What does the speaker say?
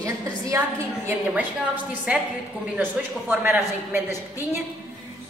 A gente trazia aqui. E a minha mãe chegava a vestir 7, 8 combinações, conforme eram as encomendas que tinha.